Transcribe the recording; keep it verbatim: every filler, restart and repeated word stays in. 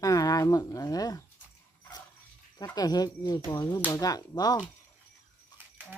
มาลายมือเลย จักจะเฮ็ดอยู่บ่หรือบ่ได้บ่